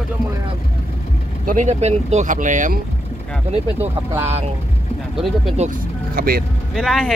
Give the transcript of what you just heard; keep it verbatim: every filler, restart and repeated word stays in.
ยกหมดเลยครับ ตัวนี้จะเป็นตัวขับแหลม ครับ ตัวนี้เป็นตัวขับกลาง ครับ ตัวนี้จะเป็นตัวขับเบส เวลาแห่